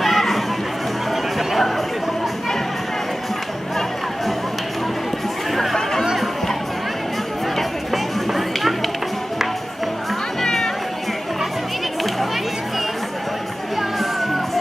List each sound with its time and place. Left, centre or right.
0.0 s a sound: centre
5.5 s chatter: centre
7.5 s chop: centre
10.4 s music: centre